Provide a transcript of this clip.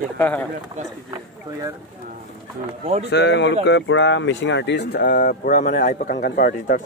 Sé ngolukké pura Mising artist, pura mane aipé kangkanpé artist dak.